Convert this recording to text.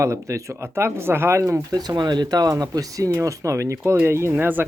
Птицю. А так, в загальному птиця у мене літала на постійній основі. Ніколи я її не